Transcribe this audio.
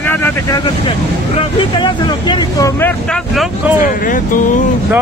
No, no te creas, no te creas. Rafita ya se lo quiere comer, estás loco. Seré tú. No.